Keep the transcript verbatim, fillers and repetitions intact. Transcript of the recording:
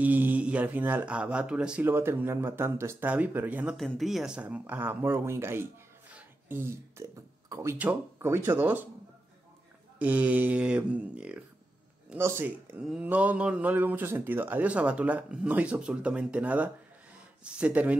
Y, y al final a Bátula sí lo va a terminar matando Stabby, pero ya no tendrías a, a Morwing ahí. Y Cobicho, Cobicho dos. Eh, no sé, no, no, no le veo mucho sentido. Adiós a Bátula, no hizo absolutamente nada. Se terminó.